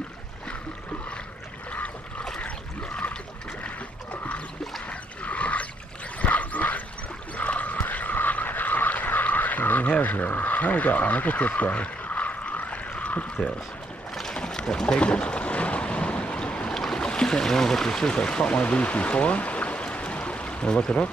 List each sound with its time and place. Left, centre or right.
3.6 s boat: left
4.8 s a sound: left
12.1 s pour: left
14.3 s boat: left
16.7 s boat: centre
17.0 s speech: left